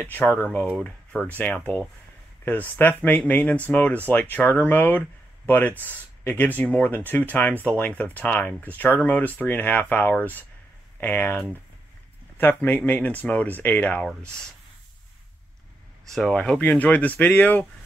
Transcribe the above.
Charter mode, for example, because TheftMate maintenance mode is like charter mode, but it gives you more than 2 times the length of time, because charter mode is 3.5 hours and TheftMate maintenance mode is 8 hours. So I hope you enjoyed this video.